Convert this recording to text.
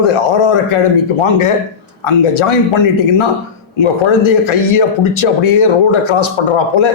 RR அகாடமிக்கு வாங்க. அங்கே join பண்ணிட்டீங்கன்னா உங்கள் குழந்தைய கையை பிடிச்சி அப்படியே ரோடை கிராஸ் பண்ணுறா போல.